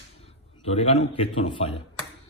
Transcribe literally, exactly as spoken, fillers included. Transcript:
De orégano, que esto no falla.